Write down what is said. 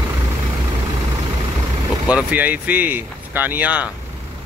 Super VIP Scania.